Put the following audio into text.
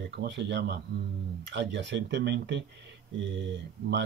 ¿Cómo se llama? Adyacentemente más.